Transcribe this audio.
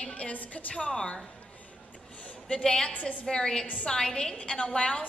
Is Qatar. The dance is very exciting and allows